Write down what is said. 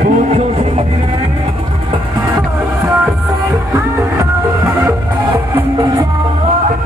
Bojo sing.